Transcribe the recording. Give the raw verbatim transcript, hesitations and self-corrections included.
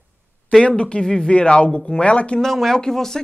tendo que viver algo com ela que não é o que você